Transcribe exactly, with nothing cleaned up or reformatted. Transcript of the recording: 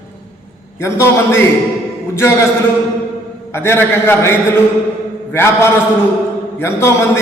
ఎంతోమంది ఉద్యోగస్తులు, అదే రకంగా రైతులు, వ్యాపారస్తులు ఎంతోమంది.